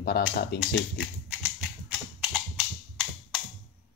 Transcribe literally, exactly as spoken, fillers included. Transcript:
Para sa ating safety.